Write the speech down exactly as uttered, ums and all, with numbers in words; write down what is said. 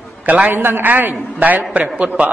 កន្លែងហ្នឹងឯងដែលព្រះពុទ្ធព្រះ